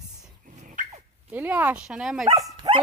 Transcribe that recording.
Ele acha, né? Mas